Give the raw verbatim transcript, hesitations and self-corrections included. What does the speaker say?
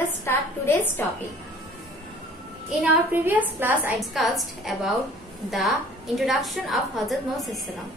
Let's start today's topic. In our previous class, I discussed about the introduction of Hazrat Muhammad.